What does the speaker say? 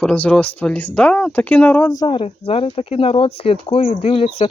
Порозростувались. Да, такий народ зараз. Зараз такий народ слідкує, дивляться.